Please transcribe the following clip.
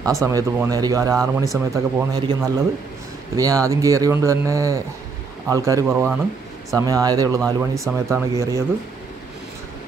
ആ സമയത്ത് പോകുന്നതായിരിക്കും. ഒരു 6 മണി സമയത്തൊക്കെ പോകുന്നതായിരിക്കും നല്ലത്. ഇത് ഞാൻ ആദ്യം കയറിയതുകൊണ്ട് തന്നെ ആൾക്കാർ കുറവാണ്. സമയം ആയതേ ഉള്ളൂ. 4 മണി സമയത്താണ് കയറിയത്.